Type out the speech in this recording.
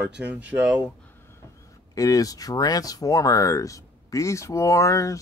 Cartoon show. It is Transformers Beast Wars.